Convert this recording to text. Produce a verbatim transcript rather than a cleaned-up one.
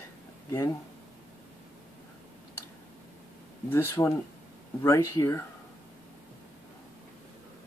Again, this one right here.